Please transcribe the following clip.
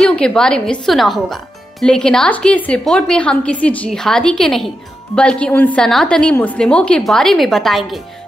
के बारे में सुना होगा, लेकिन आज की इस रिपोर्ट में हम किसी जिहादी के नहीं बल्कि उन सनातनी मुस्लिमों के बारे में बताएंगे।